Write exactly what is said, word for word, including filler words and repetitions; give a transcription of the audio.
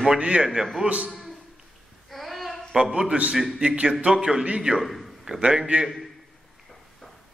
Žmonija nebus pabudusi iki tokio lygio, kadangi.